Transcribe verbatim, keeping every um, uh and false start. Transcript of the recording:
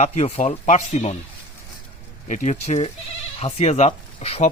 জাতীয় ফল পার্সিমন। এটি হচ্ছে হাসিয়া জাত সব।